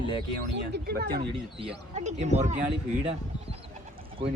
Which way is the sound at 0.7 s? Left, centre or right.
Right.